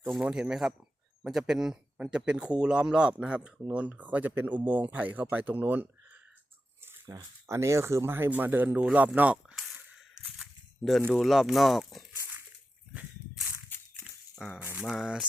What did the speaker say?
ตรงโน้นเห็นไหมครับ มันจะเป็นคูล้อมรอบนะครับ ตรงโน้นก็จะเป็นอุโมงค์ไผ่เข้าไปตรงโน้น นะอันนี้ก็คือมาให้มาเดินดูรอบนอก เดินดูรอบนอก มา